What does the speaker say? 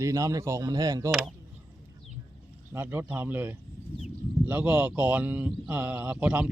ดีน้ำในคลองมันแห้งก็ นัดรถทำเลย แล้วก็ก่อน พอทำ